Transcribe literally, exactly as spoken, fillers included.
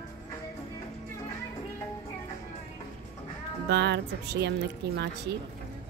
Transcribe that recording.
Bardzo przyjemny klimacik.